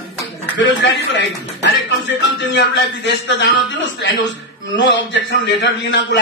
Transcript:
बेरोजगारी बढाइदियो। अरे कमसे कम तिनीहरूलाई विदेश त जान दिनुहोस्, no objection letter लिनको।